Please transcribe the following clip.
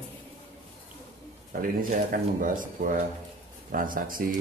Kali ini saya akan membahas sebuah transaksi.